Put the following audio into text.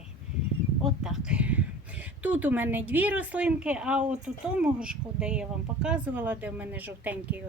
Отак. Тут у мене дві рослинки, а от у тому горшку, де я вам показувала, де в мене жовтенький.